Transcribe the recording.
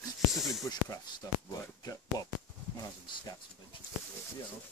Specifically bushcraft stuff. Right. Like, well, when I was in Scouts and Adventures, they Yeah.